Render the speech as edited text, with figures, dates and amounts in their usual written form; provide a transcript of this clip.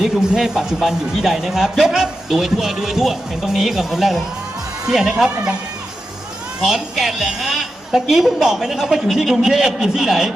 ที่กรุงเทพปัจจุบันอยู่ที่ใดนะครับ ยกครับ ดูให้ทั่วดูให้ทั่ว เห็นตรงนี้ก่อนคนแรกเลย ที่ไหนนะครับดัง ขอนแก่นเหรอฮะ ๆตะกี้เพิ่งบอกไปนะครับว่าอยู่ที่กรุงเทพอยู่ที่ไหน